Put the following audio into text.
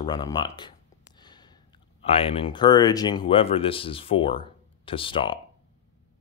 Run amok. I am encouraging whoever this is for to stop.